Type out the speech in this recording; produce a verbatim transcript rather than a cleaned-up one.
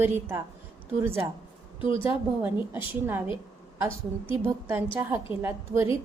त्वरिता, तुळजा, तुळजाभवानी अशी नावे असून ती भक्तांच्या हाकेला त्वरित.